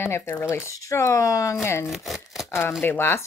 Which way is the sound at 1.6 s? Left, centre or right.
Left.